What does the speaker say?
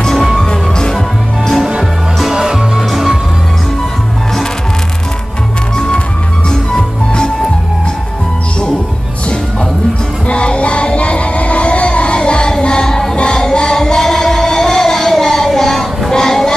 So, singt mal mit.